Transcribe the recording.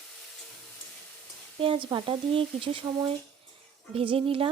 পেঁয়াজ বাটা দিয়ে কিছু সময় ভেজে নিলাম।